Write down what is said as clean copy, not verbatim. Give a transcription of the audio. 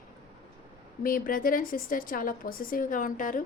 Me brother and sister చాలా పొసెసివ్గా ఉంటారు.